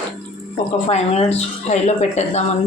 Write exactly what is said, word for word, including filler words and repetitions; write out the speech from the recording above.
ఒక five minutes హైలో పెట్టేద్దామండి.